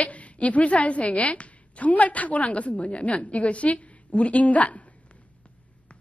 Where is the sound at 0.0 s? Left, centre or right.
Left.